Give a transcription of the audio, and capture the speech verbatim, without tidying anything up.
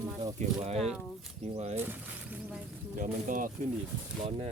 ก็เก็บไว้ ทิ้งไว้ ทิ้งไว้ เดี๋ยวมันก็ขึ้นอีกร้อนหน้า